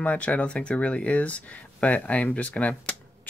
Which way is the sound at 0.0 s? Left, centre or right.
Left.